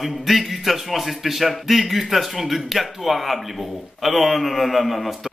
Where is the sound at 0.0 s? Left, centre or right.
Centre.